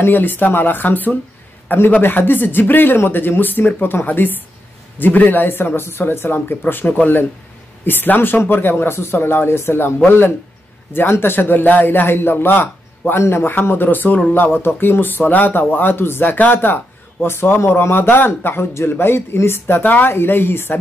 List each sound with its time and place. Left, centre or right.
0.0 s speech: left
19.8 s speech: left